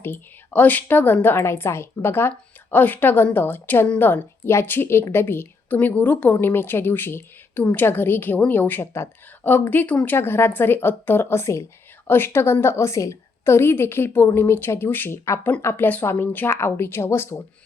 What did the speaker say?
अष्टगंध आणायचा आहे. बघा, अष्टगंध, चंदन याची एक डबी तुम्ही गुरुपौर्णिमेच्या दिवशी तुमच्या घरी घेऊन येऊ शकतात. अगदी तुमच्या घरात जरी अत्तर असेल, अष्टगंध असेल, तरी देखील पौर्णिमेच्या दिवशी आपण आपल्या स्वामींच्या आवडीच्या वस्तू.